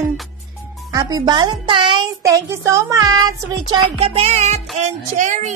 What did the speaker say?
Happy Valentine's! Thank you so much, Richard Cabet and Cherry.